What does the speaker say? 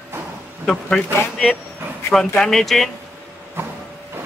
to prevent it from damaging.